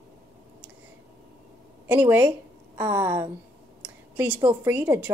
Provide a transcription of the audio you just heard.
Anyway, please feel free to